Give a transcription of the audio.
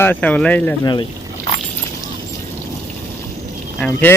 બસ હવે લઈ લે નળી. આમ.